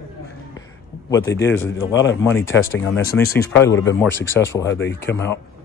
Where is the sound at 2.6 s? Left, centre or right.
Left.